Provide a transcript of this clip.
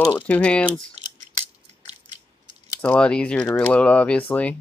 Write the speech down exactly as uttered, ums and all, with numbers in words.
Hold it with two hands. It's a lot easier to reload, obviously.